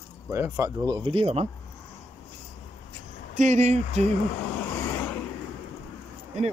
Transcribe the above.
But yeah, I thought I'd do a little video, man. Do-do-do. In it.